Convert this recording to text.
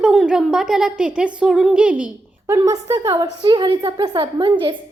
बघून रंभा त्याला तेथेच सोडून गेली. पण मस्तकावर श्रीहरीचा प्रसाद म्हणजेच.